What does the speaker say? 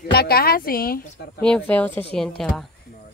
La caja sí. Bien feo se siente, va.